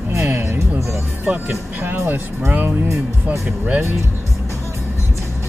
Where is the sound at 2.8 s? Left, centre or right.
Right.